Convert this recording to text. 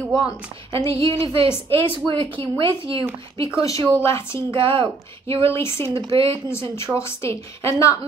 Want. And the universe is working with you because you're letting go. You're releasing the burdens and trusting. And that